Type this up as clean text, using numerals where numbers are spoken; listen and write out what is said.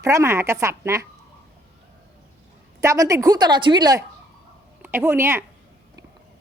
พระมหากษัตริย์นะ จับมันติดคุกตลอดชีวิตเลย ไอ้พวกเนี้ย